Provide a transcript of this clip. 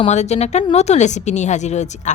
তোমাদের জন্য একটা নতুন রেসিপি নিয়ে হাজির হয়েছি।